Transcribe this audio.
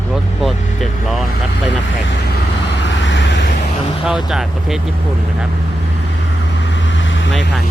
รถบด7ล้อนะครับไดนาแพ็ก นำเข้าจากประเทศญี่ปุ่นนะครับ ไม่ผ่าน